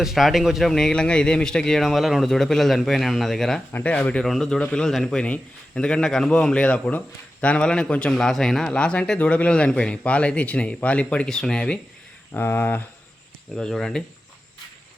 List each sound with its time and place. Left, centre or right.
0.0 s speech: centre
3.7 s speech: left
3.9 s speech: centre
12.3 s speech: left
13.6 s speech: centre